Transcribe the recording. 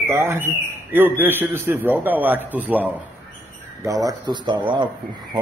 Tarde, eu deixo ele servir. Olha o Galactus lá, ó. Galactus tá lá,